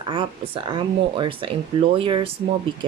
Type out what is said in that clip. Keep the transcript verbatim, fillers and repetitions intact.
Sa amo or sa employers mo, be.